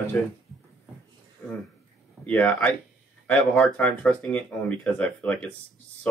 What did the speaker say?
Yeah, I have a hard time trusting it only because I feel like it's